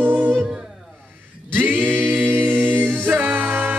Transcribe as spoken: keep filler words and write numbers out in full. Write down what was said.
Desire.